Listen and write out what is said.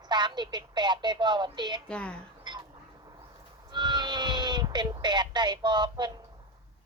3นี่เป็น8ได้บ่วะติ จ้า เป็น8ได้บ่เพิ่น